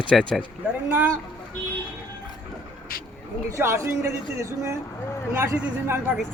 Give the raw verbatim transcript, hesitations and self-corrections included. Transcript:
আচ্ছা আচ্ছা আচ্ছা। ধরেন না উনিশশো আশি ইংরেজিতে যে সময়, উনআশিতে যে সময় আমি পাকিস্তান।